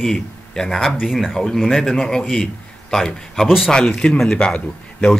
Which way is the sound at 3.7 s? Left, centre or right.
Centre.